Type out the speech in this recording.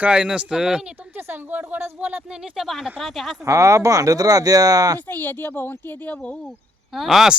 काय नसतं. तुमच्या बहिणी तुमच्या संग गोड गोडच बोलत नाही, नुसते भांडत राहते असं झालं, तसं हा, भांडत झालं. राहत्या. नुसतं हे दे भाऊ ते दे भाऊ. हा? असं.